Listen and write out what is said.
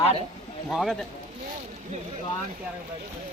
మోగదే.